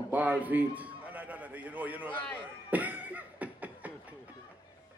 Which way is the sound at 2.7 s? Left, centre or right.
Right.